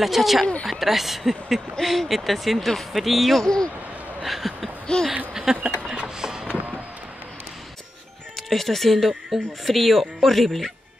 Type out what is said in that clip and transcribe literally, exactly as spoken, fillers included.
La chacha atrás. Está haciendo frío. Está haciendo un frío horrible.